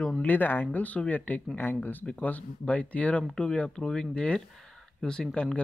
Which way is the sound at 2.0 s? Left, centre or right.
Left.